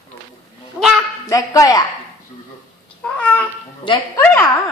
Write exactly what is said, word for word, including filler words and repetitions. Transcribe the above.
내 거야. 내 거야.